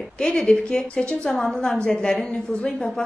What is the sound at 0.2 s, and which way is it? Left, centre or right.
A woman's voice, centre.